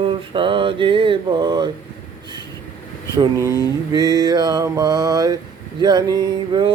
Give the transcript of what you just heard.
সাজে বয়, শুনিবে আমায় জানিব।